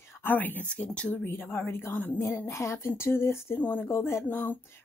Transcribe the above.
All right, let's get into the read. I've already gone a minute and a half into this. Didn't want to go that long.